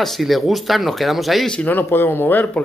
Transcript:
Si le gustan, nos quedamos ahí. Si no, nos podemos mover. Porque